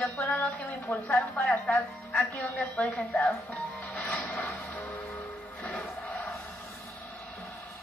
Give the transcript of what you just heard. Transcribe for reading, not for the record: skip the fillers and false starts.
Ellos fueron los que me impulsaron para estar aquí donde estoy sentado.